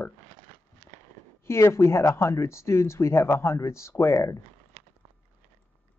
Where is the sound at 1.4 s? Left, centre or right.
Left.